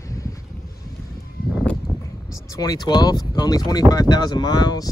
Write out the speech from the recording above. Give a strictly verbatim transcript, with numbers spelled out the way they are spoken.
It's twenty twelve, only twenty-five thousand miles.